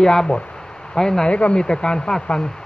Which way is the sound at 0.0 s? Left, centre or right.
Centre.